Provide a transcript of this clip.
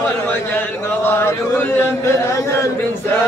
والوجل قضى لكل بالأجل. من.